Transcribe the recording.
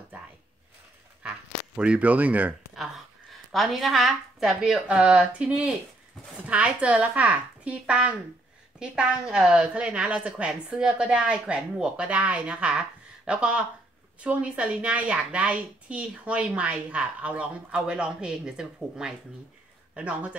ใจค่ะ What are you building there? อ๋อตอนนี้นะคะจะบิวที่นี่สุดท้ายเจอแล้วค่ะ ที่ตั้งเขาเลยนะ เราจะแขวนเสื้อก็ได้ แขวนหมวกก็ได้นะคะ แล้วก็ช่วงนี้ซารีน่าอยากได้ที่ห้อยไมค์ค่ะ เอาไว้ร้องเพลงเดี๋ยวจะผูกไมค์ตรงนี้ แล้วน้องเขาจะ